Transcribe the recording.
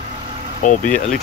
Albeit a little